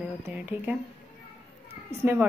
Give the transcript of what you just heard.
होते हैं, ठीक है। इसमें।